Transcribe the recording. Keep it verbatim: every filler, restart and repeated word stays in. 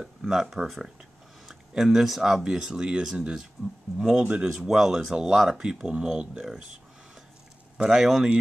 Not perfect. And this obviously isn't as molded as well as a lot of people mold theirs. But I only